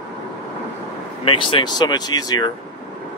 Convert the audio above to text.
Makes things so much easier.